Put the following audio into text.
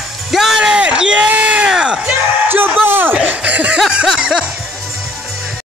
Got it! Yeah! Jump up!